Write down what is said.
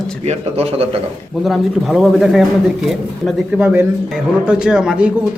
পেয়ারটা 10,000 টাকা। বন্ধুরা, আমি একটু ভালোভাবে দেখাই আপনাদেরকে, আপনারা দেখতে পাবেন হলুদটা হচ্ছে মাদি কবুতর।